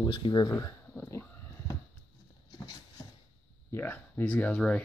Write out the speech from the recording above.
Whiskey River. Yeah, these guys right